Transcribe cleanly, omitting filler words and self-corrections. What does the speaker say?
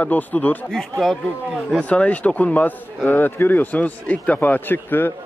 Dostudur. Hiç daha İnsana hiç dokunmaz. Evet, görüyorsunuz ilk defa çıktı.